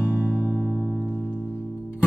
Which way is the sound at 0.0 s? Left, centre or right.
Left.